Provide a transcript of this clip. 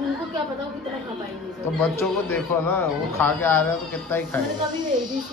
उनको क्या पता वो कितना खा पाएंगे। तो बच्चों को देखो ना, वो खा के आ रहे हैं तो कितना ही खाएंगे। मैंने कभी भेज दी।